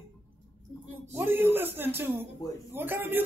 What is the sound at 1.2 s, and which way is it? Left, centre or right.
Speech, centre.